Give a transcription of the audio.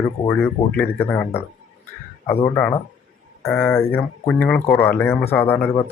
ഒരു കോഴി കൂട്ടിലിരിക്കുന്നത് കണ്ടത്. അതുകൊണ്ടാണ് ഇങ്ങനെ കുഞ്ഞുങ്ങളും കുറവാണ്. അല്ലെങ്കിൽ നമ്മൾ സാധാരണ ഒരു 10.